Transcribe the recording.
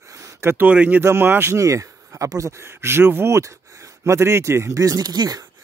Которые не домашние, а просто живут, смотрите, без никаких.